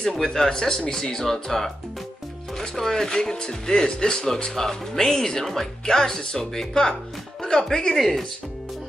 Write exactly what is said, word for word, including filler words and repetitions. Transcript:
With uh, sesame seeds on top. So let's go ahead and dig into this. This looks amazing. Oh my gosh, it's so big. Pop, look how big it is.